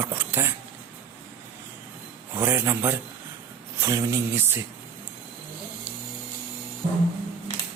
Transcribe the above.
கொடுத்தேன். ஒரே number full winning miss.